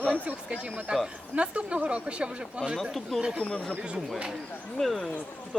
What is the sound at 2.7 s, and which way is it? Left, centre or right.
Speech, centre.